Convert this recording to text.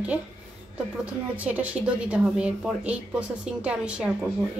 তো প্রথমে হচ্ছে এটা সিদ্ধ দিতে হবে, এরপর এই প্রসেসিংটা আমি শেয়ার করব।